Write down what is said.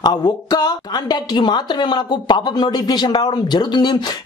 ఆ ఒక్క కాంటాక్ట్ కి మాత్రమే మనకు పాపప్ నోటిఫికేషన్ రావడం జరుగుతుంది.